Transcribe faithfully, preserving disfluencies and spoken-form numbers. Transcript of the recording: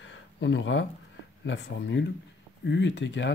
On aura la formule U est égale.